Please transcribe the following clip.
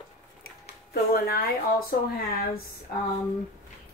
The lanai also has